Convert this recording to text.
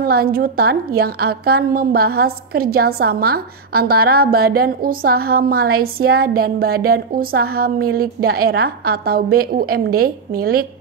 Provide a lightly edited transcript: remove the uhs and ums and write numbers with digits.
Lanjutan yang akan membahas kerjasama antara Badan Usaha Malaysia dan Badan Usaha Milik Daerah atau BUMD milik.